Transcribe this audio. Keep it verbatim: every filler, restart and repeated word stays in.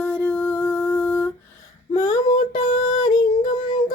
മാമൂട്ടാനിങ്കം.